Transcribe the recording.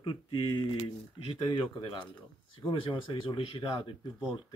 Tutti i cittadini di Rocca d'Evandro, siccome siamo stati sollecitati più volte